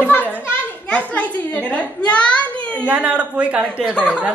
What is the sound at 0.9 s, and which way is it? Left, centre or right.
A child's voice, left.